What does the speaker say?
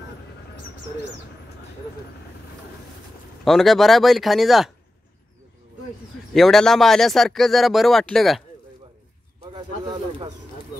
हो काय बरं आहे बैल खाणी जा. एवढ्या लांब आल्यासारखं जरा बरं वाटलं का?